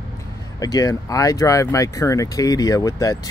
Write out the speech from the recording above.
Again, I drive my current Acadia with that